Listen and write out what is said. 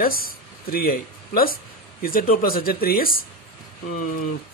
3i plus Z2 plus Z3 is.